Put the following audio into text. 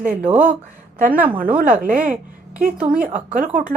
लोक त्यांना म्हणू लागले की तुम्ही अक्कलकोटला.